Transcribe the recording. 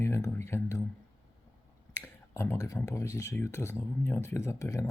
Miłego weekendu. A mogę wam powiedzieć, że jutro znowu mnie odwiedza pewien